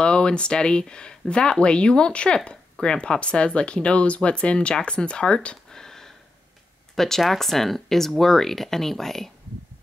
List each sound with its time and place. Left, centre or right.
0.0 s speech: left
5.7 s sniff: centre
7.0 s speech: centre